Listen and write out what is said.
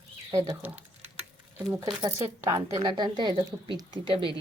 এই দেখো, মুখের কাছে টানতে না টানতে এই দেখো পিত্তিটা বেরিয়ে।